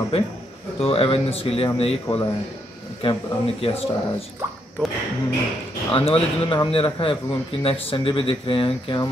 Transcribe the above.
पे तो अवेयरनेस के लिए हमने ये खोला है कैंप, हमने किया स्टार्ट आज। तो आने वाले दिनों में हमने रखा है प्रोग्राम कि नेक्स्ट संडे भी देख रहे हैं कि हम।